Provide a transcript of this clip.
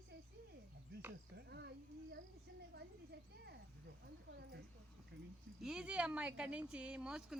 తీసేసి అది తీసేస్తే ఈ అన్ని చిన్నవి అన్ని తీసేస్తే అందుకొని వేసుకోవచ్చు. ఇక్కడి నుంచి. ఈజీ అమ్మా, ఇక్కడి నుంచి మోసుకుని.